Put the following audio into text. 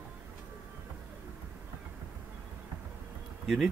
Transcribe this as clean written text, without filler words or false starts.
You need